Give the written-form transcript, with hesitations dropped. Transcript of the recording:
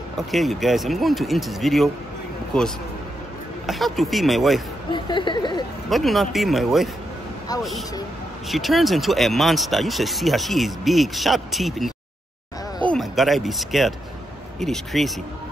Okay, you guys, I'm going to end this video because I have to feed my wife. If I do not feed my wife, I will eat you. She turns into a monster. You should see how she is big, sharp teeth, and oh my god, I be scared. It is crazy.